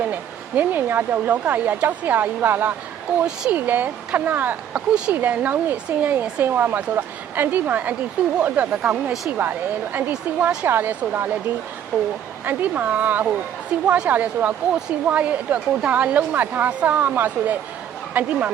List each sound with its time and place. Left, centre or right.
0.0 s speech: right
3.2 s speech: centre
4.7 s speech: centre
5.1 s speech: right
9.4 s speech: right